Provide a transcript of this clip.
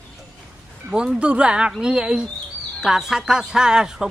বন্ধুরা, আমি এই কাঁচা কাঁচা।